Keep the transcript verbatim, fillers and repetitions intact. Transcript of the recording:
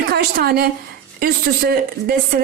Birkaç tane üst üste deste.